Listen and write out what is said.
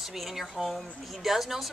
To be in your home. He does know some.